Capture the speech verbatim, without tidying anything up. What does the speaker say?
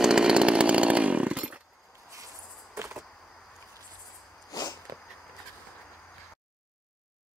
(no speech)